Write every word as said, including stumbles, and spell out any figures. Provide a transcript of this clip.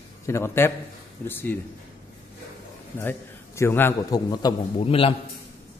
Trên là con tép Hiroshi này. Đấy, chiều ngang của thùng nó tầm khoảng bốn mươi lăm.